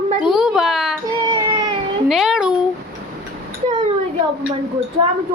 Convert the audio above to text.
তুবা নেড়ু। অপমান করছো আমি।